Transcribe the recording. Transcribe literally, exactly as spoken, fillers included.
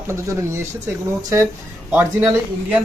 আপনাদের জন্য নিয়ে এসেছে। এগুলো হচ্ছে অরিজিনালি ইন্ডিয়ান।